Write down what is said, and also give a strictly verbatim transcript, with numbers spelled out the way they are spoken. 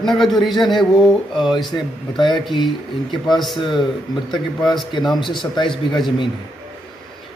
घटना का जो रीज़न है वो इसने बताया कि इनके पास, मृतक के पास के नाम से सत्ताईस बीघा ज़मीन है।